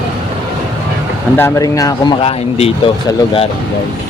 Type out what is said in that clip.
Ang dami rin nga kumakain dito sa lugar, guys.